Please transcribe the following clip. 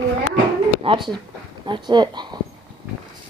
That's it.